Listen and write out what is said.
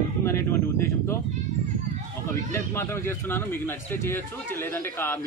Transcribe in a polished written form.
అనేటువంటి ఉద్దేశంతో ఒక విజ్ఞప్తి మాత్రమే చేస్తున్నాను. మీకు నచ్చితే చేయొచ్చు, లేదంటే.